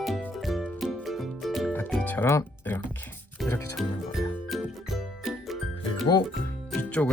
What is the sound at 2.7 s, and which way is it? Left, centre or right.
Music, left.